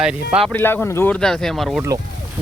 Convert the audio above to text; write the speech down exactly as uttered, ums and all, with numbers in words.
પાપડી લાખવાનો જોરદાર છે અમારો ઓટલો.